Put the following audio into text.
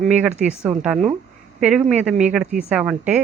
మీగడ తీస్తూ ఉంటాను. పెరుగు మీద మీగడ తీసామంటే.